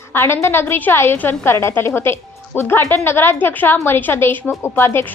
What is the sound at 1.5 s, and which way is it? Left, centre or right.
A woman's voice, left.